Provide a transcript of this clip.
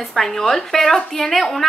Español, pero tiene una